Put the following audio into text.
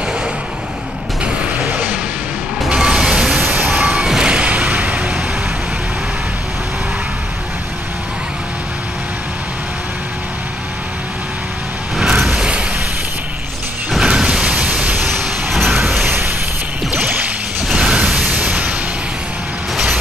(no speech)